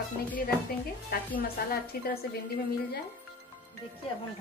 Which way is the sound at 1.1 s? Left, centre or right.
Left.